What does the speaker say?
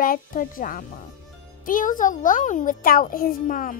Red Pajama feels alone without his mama.